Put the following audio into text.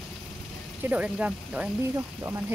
Chưa độ đèn gầm, độ đèn bi thôi, độ màn hình.